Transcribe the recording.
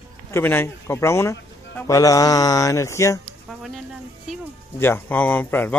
¿Qué opináis? ¿Compramos una? Para la energía. Para ponerla al chivo. Ya, vamos a comprar.